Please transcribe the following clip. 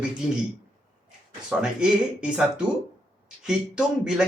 Lebih tinggi. Soalan A, A1, hitung bilangan.